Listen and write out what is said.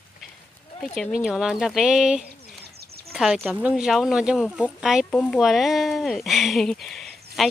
Peb cov me nyuam los nrog peb khaws cov nplooj zaub no coj mus pub qaib pub npua lawm. Qaib.